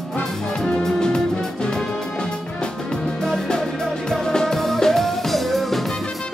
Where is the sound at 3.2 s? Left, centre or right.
Centre.